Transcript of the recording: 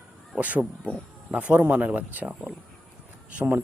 অসভ্য নাফরমানের বাচ্চা হল। সম্মানিত।